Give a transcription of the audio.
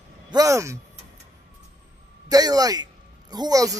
Rum, Daylight. Who else is